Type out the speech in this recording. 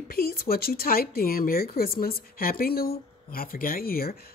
Repeats what you typed in. Merry Christmas, Happy New, I forgot year.